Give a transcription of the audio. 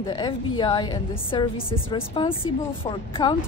The FBI and the services responsible for